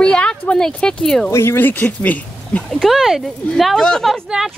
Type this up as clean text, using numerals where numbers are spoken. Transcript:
React when they kick you. Wait, he really kicked me. Good. That was the most natural.